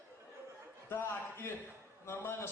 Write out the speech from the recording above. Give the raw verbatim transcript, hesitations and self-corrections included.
Так, і нормально.